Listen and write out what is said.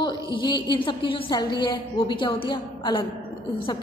ये इन सब की जो सैलरी है वो भी क्या होती है, अलग, इन सब।